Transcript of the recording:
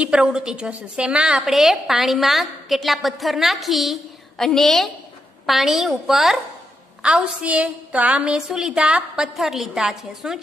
પ્રવૃત્તિ જોશું. શેમાં? આપણે પાણીમાં કેટલા પથ્થર નાખી અને પાણી ઉપર આવશે. તો આ મેં શું લીધા? પથ્થર લીધા છે. શું?